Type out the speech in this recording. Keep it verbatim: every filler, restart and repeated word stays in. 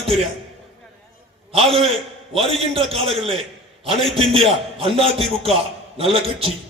தெரியாது. ஆகவே வருகின்ற காலங்களிலே அனைத்து இந்திய அண்ணா திமுக நல்ல கட்சி.